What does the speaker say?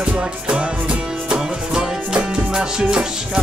Black cloud on a frightened massive sky.